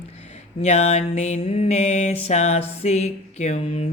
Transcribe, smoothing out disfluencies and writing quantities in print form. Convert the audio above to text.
ഞാൻ നിന്നെ ശാസിക്കും.